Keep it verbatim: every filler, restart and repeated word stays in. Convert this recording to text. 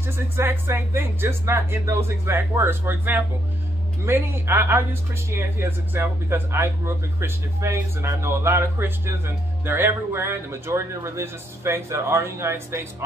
Just exact same thing, just not in those exact words. For example, many, I, I use Christianity as an example because I grew up in Christian faiths and I know a lot of Christians and they're everywhere, and the majority of the religious faiths that are in the United States.